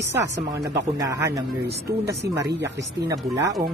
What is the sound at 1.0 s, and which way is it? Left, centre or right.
Speech, centre.